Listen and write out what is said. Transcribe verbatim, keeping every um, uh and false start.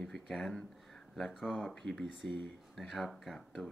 Significant แล้วก็ P B C นะครับกับตัว